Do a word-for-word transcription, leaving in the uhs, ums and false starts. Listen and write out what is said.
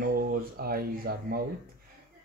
Nose, eyes or mouth.